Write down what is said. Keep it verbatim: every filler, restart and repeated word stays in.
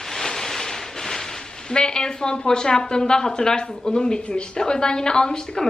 Ve en son poğaça yaptığımda hatırlarsınız unum bitmişti. O yüzden yine almıştık ama